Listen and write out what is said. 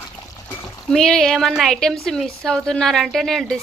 మీరు ఏమన్నా items miss అవుతున్నారంటే నేను.